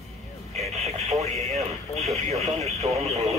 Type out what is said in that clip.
At 6:40 a.m., severe thunderstorms were